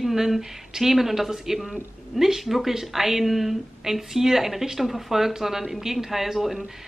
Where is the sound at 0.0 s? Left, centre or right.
Centre.